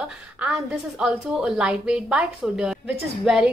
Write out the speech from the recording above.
And this is also a lightweight bike, so which is very